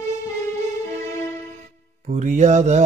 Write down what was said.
புரியாத.